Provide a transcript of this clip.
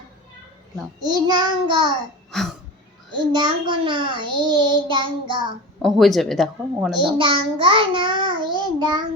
নাও। ইডাঙ্গা ইডাঙ্গা না ইডাঙ্গা। ও হয়ে যাবে, দেখো ওখানে দাও। ইডাঙ্গা না ইডাঙ্গা।